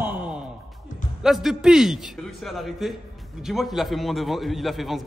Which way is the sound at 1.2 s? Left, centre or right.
Centre.